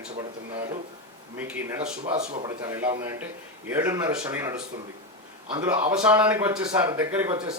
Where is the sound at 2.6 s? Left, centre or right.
Centre.